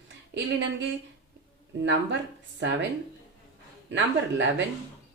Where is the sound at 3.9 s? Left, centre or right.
Right.